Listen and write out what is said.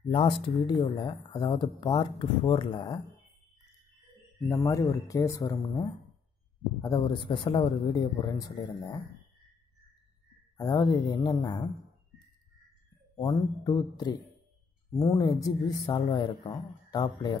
Last வீடியோவில், அதாவது part 4ல் இந்த மாதிரி ஒரு கேஸ் வரும்னு அதை ஒரு ஸ்பெஷலாக ஒரு வீடியோ போடுறேன்னு சொல்லியிருந்தேன். அதாவது இது என்னென்னா 1 2 3 3 edge piece solve ஆகிருக்கும் டாப் லேயர்.